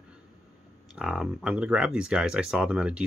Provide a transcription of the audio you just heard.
I'm going to grab these guys. I saw them at a